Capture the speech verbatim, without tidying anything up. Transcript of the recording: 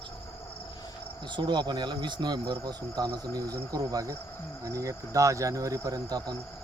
सोडू आपण याला. वीस नोव्हेंबरपासून तानाचं नियोजन करू बागेत आणि एक दहा जानेवारीपर्यंत आपण.